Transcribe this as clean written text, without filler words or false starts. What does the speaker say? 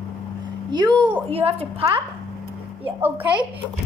You have to pop. Yeah, okay.